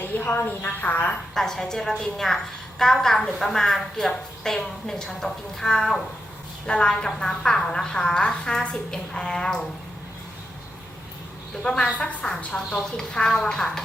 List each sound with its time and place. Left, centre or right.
0.2 s a woman's voice: left
1.3 s a woman's voice: centre
11.6 s a woman's voice: centre